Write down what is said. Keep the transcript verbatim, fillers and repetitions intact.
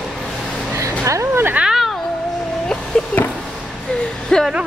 I don't want to. Ow! I don't.